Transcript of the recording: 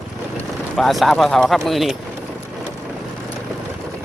ปลาสาพอเถาครับมือนี้